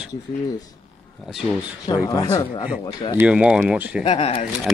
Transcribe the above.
That's yours. Dirty Dancing. I don't watch that. You and Warren watched it. And